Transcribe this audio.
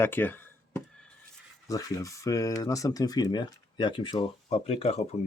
Jakie za chwilę w następnym filmie, jakimś o paprykach, o pomidorach.